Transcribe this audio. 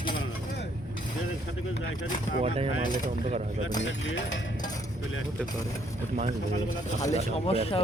কুয়াটায় মারলে তো অন্ধকার হয়ে যাবে। হতে পারে। মানুষ খালি সমস্যা।